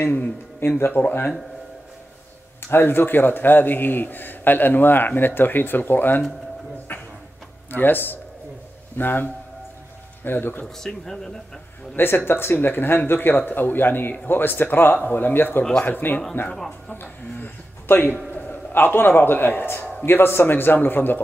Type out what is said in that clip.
In the Quran؟ هل ذكرت هذه الأنواع من التوحيد في القرآن؟ Yes. نعم يا دكتور. تقسيم هذا لا. ليس التقسيم، لكن هل ذكرت أو يعني هو استقراء، هو لم يذكر بواحد اثنين. نعم. طبعا طبعا. طيب، أعطونا بعض الآيات. Give us some example from the.